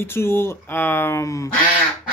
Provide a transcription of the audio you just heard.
Tool.